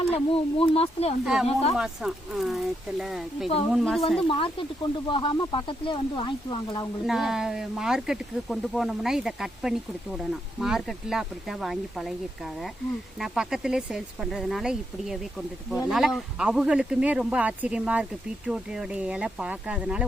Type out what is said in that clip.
இல்ல 3 மாசத்துலயே வந்து 3 மாசம் இதில் இப்போ இது 3 மாதம். வந்து மார்க்கெட்டு கொண்டு போகாம பக்கத்துலேயே வந்து வாங்கிக்குவாங்களா உங்களுக்கு? நான் மார்க்கெட்டுக்கு கொண்டு போனோம்னா இதை கட் பண்ணி கொடுத்து விடணும். மார்க்கெட்டில் அப்படித்தான் வாங்கி பழகியிருக்காங்க. நான் பக்கத்துலேயே சேல்ஸ் பண்ணுறதுனால இப்படியேவே கொண்டுட்டு போகிறதுனால அவங்களுக்குமே ரொம்ப ஆச்சரியமாக இருக்குது. பீட்ரூட்டோடைய இலை பார்க்காதனால.